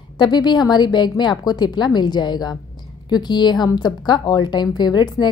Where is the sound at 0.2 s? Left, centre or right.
Left.